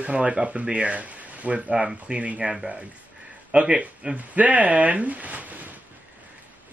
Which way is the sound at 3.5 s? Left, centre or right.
Right.